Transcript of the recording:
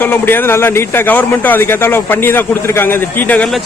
சொல்ல முடியாது. நல்லா நீட்டா கவர்மெண்ட்டும் அதுக்கேற்றால பண்ணி தான் கொடுத்துருக்காங்க. இந்த டி நகர்ல.